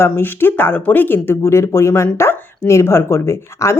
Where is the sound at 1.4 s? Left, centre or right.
Left.